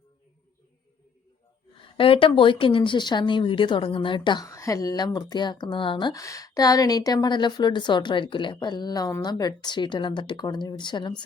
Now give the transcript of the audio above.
ഏട്ടൻ പോയി കഴിഞ്ഞതിന് ശേഷമാണ് ഈ വീഡിയോ തുടങ്ങുന്നത് കേട്ടോ. എല്ലാം വൃത്തിയാക്കുന്നതാണ്. രാവിലെ എണീറ്റാൻ പാടെല്ലാം ഫുൾ ഡിസോർഡർ ആയിരിക്കില്ലേ. അപ്പോൾ എല്ലാം ഒന്ന് ബെഡ്ഷീറ്റെല്ലാം തട്ടിക്കുടഞ്ഞ് പിടിച്ചെല്ലാം.